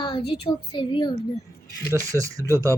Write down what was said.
Ağacı çok seviyordu. Biraz sesli, biraz daha.